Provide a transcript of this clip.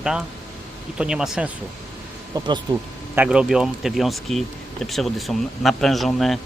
I to nie ma sensu. Po prostu tak robią te wiązki, te przewody są naprężone.